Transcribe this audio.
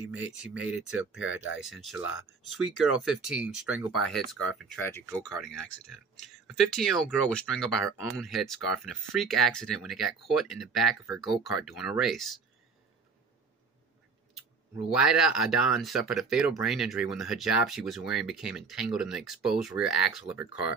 She made it to paradise, inshallah. Sweet girl, 15, strangled by headscarf in tragic go-karting accident. A 15-year-old girl was strangled by her own headscarf in a freak accident when it got caught in the back of her go-kart during a race. Ruwaida Adan suffered a fatal brain injury when the hijab she was wearing became entangled in the exposed rear axle of her car.